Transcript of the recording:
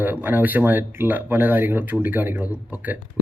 അനാവശ്യമായിട്ടുള്ള പല കാര്യങ്ങളും ചൂണ്ടിക്കാണിക്കുന്നതും ഒക്കെ.